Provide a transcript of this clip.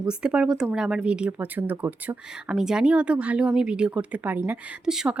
বুঝতে পারবো তোমরা আমার ভিডিও পছন্দ করছো। আমি জানি অত ভালো আমি ভিডিও করতে পারি না, তো সকাল।